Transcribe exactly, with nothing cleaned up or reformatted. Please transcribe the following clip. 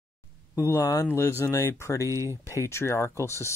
Mulan lives in a pretty patriarchal society.